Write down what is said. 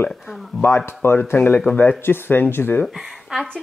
But ஒருத்தங்களுக்கு வச்சு செஞ்சுது. Actually.